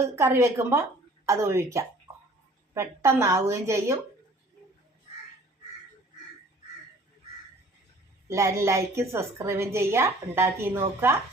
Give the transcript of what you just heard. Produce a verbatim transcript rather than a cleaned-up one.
കറി വെക്കുമ്പോൾ അത് ഒഴിക്കാം, പെട്ടെന്നാവുകയും ചെയ്യും. എല്ലാവരും ലൈക്കും സബ്സ്ക്രൈബും ചെയ്യുക, ഉണ്ടാക്കി നോക്കുക.